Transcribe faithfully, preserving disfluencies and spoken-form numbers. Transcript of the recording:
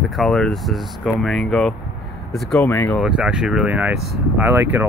The color, this is Go Mango. This Go Mango looks actually really nice. I like it a